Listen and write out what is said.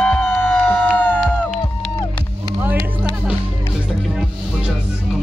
To jest taki moment podczas